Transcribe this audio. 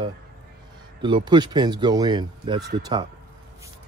The little push pins go in. That's the top.